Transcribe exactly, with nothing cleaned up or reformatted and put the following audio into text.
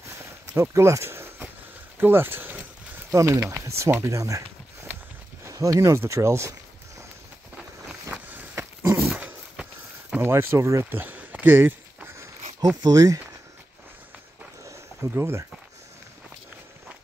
Oh, go left. Go left. Oh, maybe not. It's swampy down there. Well, he knows the trails. My wife's over at the gate. Hopefully, he'll go over there.